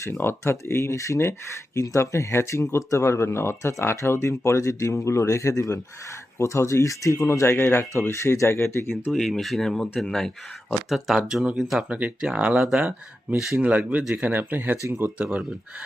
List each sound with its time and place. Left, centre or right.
0.0 s speech: left
0.5 s speech: left
7.4 s speech: left
9.1 s speech: centre
10.8 s speech: centre
11.9 s speech: centre
13.6 s speech: right
15.2 s speech: right